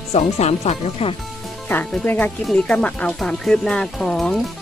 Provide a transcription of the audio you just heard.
2-3 ฝักแล้วค่ะ ค่ะเพื่อนๆคะคลิปนี้ก็มาเอาความคืบหน้าของ